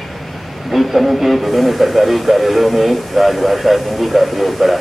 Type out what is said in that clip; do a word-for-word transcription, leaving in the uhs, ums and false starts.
द्वीप समूह के विभिन्न सरकारी कार्यालयों में राजभाषा हिंदी का प्रयोग बढ़ा।